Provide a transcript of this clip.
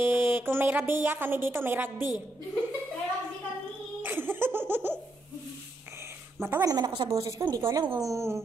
Kung may Rabia, kami dito may rugby. May rugby kami. Matawa naman ako sa boses ko, hindi ko alam kung.